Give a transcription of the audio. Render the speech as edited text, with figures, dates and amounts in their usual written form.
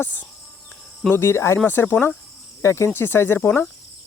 নদীর আইড় মাছের পোনা, 1 ইঞ্চি সাইজের পোনা।